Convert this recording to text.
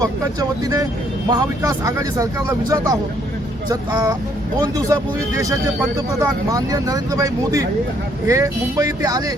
भक्तांच्या वतीने महाविकास आघाडी सरकारला विचारत आहोत. 2 दिवसापूर्वी देशाचे पंतप्रधान माननीय नरेंद्रभाई मोदी हे मुंबई येथे आले.